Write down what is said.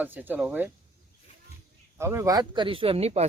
છે. ચલો, હવે વાત કરીશું એમની પાસે.